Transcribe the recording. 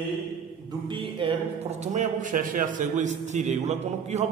এই দুটি এম প্রথমে এবং শেষে আছে, এগুলো স্থির, এগুলো কোনো কি হবে?